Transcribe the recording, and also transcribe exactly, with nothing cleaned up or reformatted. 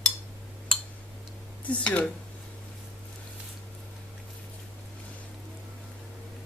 Diziyorum.